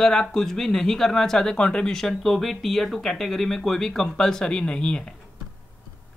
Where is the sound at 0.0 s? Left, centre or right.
Centre.